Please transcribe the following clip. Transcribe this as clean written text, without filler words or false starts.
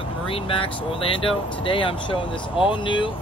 MarineMax Orlando. Today I'm showing this all new